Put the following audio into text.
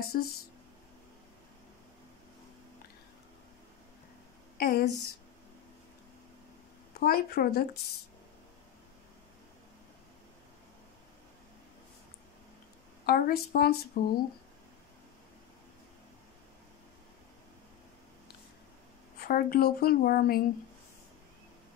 Gases as byproducts are responsible for global warming.